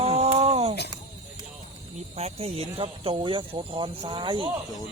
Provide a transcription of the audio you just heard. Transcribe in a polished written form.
มีแพ็คให้เห็นครับโจยโสธรซ้าย โจ